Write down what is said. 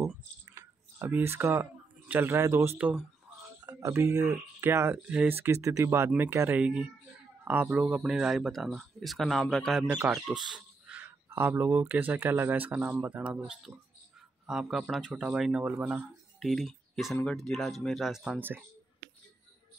अभी इसका चल रहा है दोस्तों, अभी क्या है इसकी स्थिति, बाद में क्या रहेगी, आप लोग अपनी राय बताना। इसका नाम रखा है हमने कारतूस। आप लोगों को कैसा क्या लगा इसका नाम बताना दोस्तों। आपका अपना छोटा भाई नवल बना, टिहरी, किशनगढ़, जिला अजमेर, राजस्थान से।